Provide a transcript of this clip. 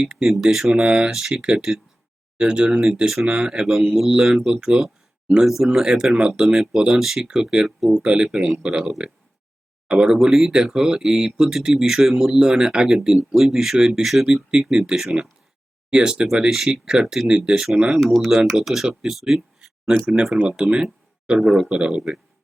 নির্দেশনা, শিক্ষার্থীদের জন্য নির্দেশনা এবং মূল্যায়নপত্র নৈপুণ্য অ্যাপের মাধ্যমে প্রধান শিক্ষকের পোর্টালে প্রেরণ করা হবে। আবারও বলি, দেখো, এই প্রতিটি বিষয় মূল্যায়নের আগের দিন ওই বিষয়ের বিষয়ভিত্তিক নির্দেশনা কি আসতে পারে, শিক্ষার্থীর নির্দেশনা, মূল্যায়নপত্র সবকিছুই নৈপুণ্য অ্যাপের মাধ্যমে সরবরাহ করা হবে।